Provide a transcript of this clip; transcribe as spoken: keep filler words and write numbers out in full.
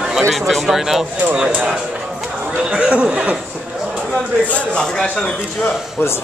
Am I being filmed right now? Right now. What is